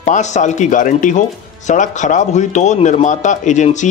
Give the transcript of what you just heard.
5 साल की गारंटी हो। सड़क खराब हुई तो निर्माता एजेंसी।